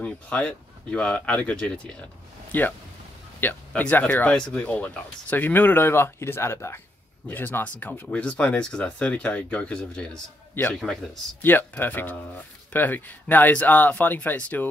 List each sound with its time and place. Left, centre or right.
0.0 s speech: centre
3.3 s a man's voice: left; by 11.0 s centre
11.5 s speech: left